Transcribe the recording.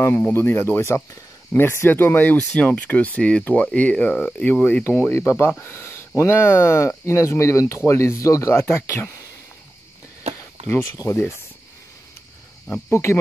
À un moment donné, il adorait ça. Merci à toi Maë aussi, hein, puisque c'est toi et papa. On a Inazuma Eleven 3, les ogres attaquent. Toujours sur 3DS. Un Pokémon.